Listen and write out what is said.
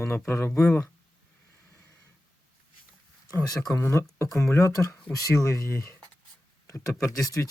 Вона проробила. Ось акумулятор усилив їй. Тут тепер дійсно.